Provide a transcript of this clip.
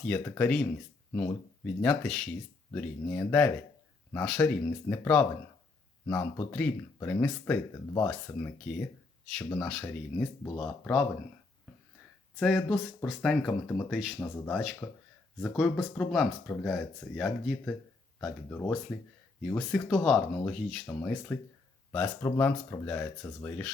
Є така рівність: 0 відняти 6 дорівнює 9. Наша рівність неправильна. Нам потрібно перемістити два сірники, щоб наша рівність була правильною. Це є досить простенька математична задачка, з якою без проблем справляються як діти, так і дорослі, і усі, хто гарно логічно мислить, без проблем справляються з вирішенням.